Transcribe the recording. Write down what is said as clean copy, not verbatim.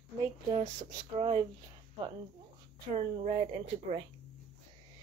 Make the subscribe button turn red into gray.